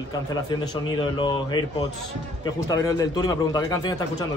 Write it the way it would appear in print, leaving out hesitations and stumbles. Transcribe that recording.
Cancelación de sonido en los AirPods, que justo ha venido el del tour y me ha preguntado qué canción está escuchando.